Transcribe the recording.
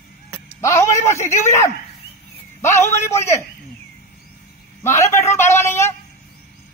બાહુબલી બોલ, સીધી ઊભી રાખ. બાહુબલી બોલજે. મારે પેટ્રોલ બાળવા નહીં.